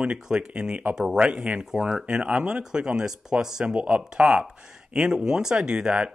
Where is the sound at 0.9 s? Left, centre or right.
Centre.